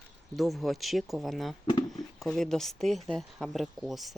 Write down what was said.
Довгоочікувана, коли достигли абрикоси.